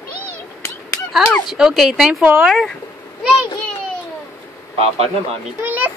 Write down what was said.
Ouch! Okay, time for? Playing. Papa na, mami. Let's